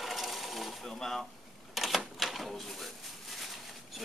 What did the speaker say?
Pull the film out, close the lid. So